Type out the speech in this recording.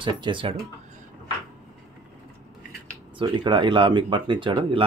Set చేశాడు. So ఇక్కడ ఇలా మీకు బటన్ ఇచ్చాడు. ఇలా.